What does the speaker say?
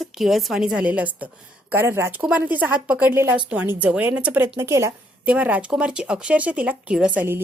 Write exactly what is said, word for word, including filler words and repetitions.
किळसवाणी झालेलं असतं, कारण राजकुमारने तिचा हात पकडलेला असतो आणि जवळ येण्याचा प्रयत्न केला तेव्हा राजकुमारची अक्षरशः तिला किळस आलेली.